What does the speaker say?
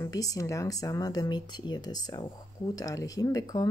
Ein bisschen langsamer, damit ihr das auch gut alle hinbekommt.